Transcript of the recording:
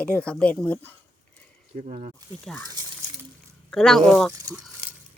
เด้อค่ะ แบตหมด เก็บแล้วนะ นี่จ้ะ กำลังออก